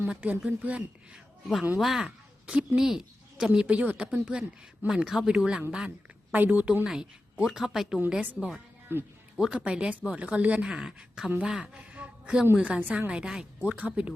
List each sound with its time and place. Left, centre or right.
0.1 s speech: centre
6.3 s a woman's voice: right
6.8 s speech: centre
8.9 s a woman's voice: right
9.4 s a man's voice: centre